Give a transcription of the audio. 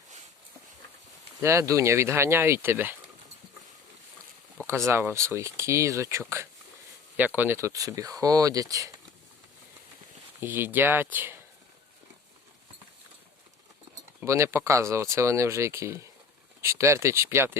Де, Дуня, відганяють тебе. Показав вам своїх кізочок, як вони тут собі ходять, їдять. Бо не показував, це вони вже який четвертий чи п'ятий.